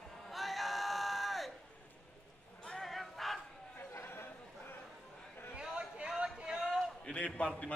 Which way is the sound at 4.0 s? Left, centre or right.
Left.